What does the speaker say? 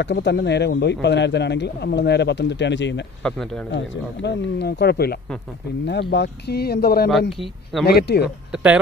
ഇറക്കുമ്പോൾ തന്നെ നേരെ കൊണ്ടുപോയി 10,000-നാണെങ്കിൽ നമ്മൾ നേരെ പത്തനംതിട്ടയാണ് ചെയ്യുന്നത്. പത്തനംതിട്ടയാണ് ചെയ്യുന്നത്. അപ്പം കുഴപ്പമില്ല. പിന്നെ ബാക്കി എന്താ പറയുക, ബാക്കി നെഗറ്റീവ്. ടയർ.